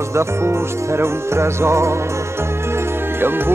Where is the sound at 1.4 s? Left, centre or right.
Right.